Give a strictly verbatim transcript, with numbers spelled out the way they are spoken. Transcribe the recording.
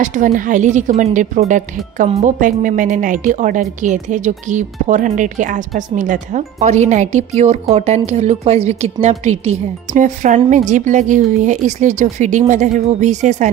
Last one highly recommended product है। Combo pack में मैंने नाइटी ऑर्डर किए थे जो कि चार सौ के आसपास मिला था और ये nightie pure cotton के लुक वाइज भी कितना प्रीटी है। इसमें फ्रंट में जिप लगी हुई है, इसलिए जो फीडिंग मदर है वो भी इसे आसानी।